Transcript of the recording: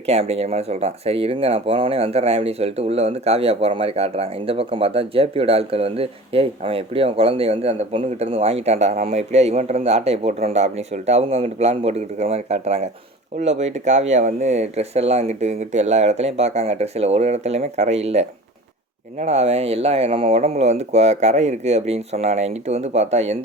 இருக்கேன் அப்படிங்கிற மாதிரி சொல்கிறான். சரி இருங்க நான் போனவொடனே வந்துடுறேன் அப்படின்னு சொல்லிட்டு உள்ளே வந்து காவியா போகிற மாதிரி காட்டுறாங்க. இந்த பக்கம் பார்த்தா ஜேபியோட ஆட்கள் வந்து ஏய் அவன் எப்படியும் அவன் குழந்தைய வந்து அந்த பொண்ணுக்கிட்டேருந்து வாங்கிட்டான்டா, நம்ம எப்படியா இவன்கிட்டருந்து ஆட்டையை போட்டுறோம்டா அப்படின்னு சொல்லிட்டு அவங்க அங்கிட்டு பிளான் போட்டுக்கிட்டு இருக்கிற மாதிரி காட்டுறாங்க. உள்ளே போயிட்டு காவியா வந்து ட்ரெஸ் எல்லாம் அங்கிட்டு இங்கிட்டு எல்லா இடத்துலையும் பார்க்காங்க. ட்ரெஸ்ஸில் ஒரு இடத்துலையுமே கரை இல்லை. என்னடா அவன் எல்லா நம்ம உடம்புல வந்து கரை இருக்குது அப்படின்னு சொன்னானே, இங்கிட்டு வந்து பார்த்தா எந்த